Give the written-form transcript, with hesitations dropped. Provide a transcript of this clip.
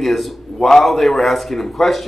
Is, while they were asking him questions,